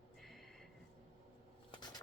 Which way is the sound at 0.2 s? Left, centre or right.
Centre.